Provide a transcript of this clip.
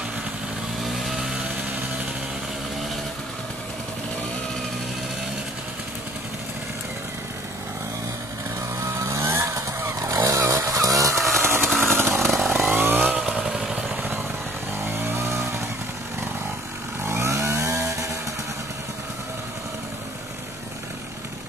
(no speech)